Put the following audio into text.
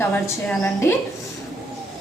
Cover చేయాలండి.